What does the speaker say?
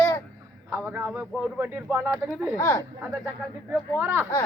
அவ போட்டு வண்டி இருப்பானாட்டங்குது. அந்த சக்கால் திப்பியே போறா.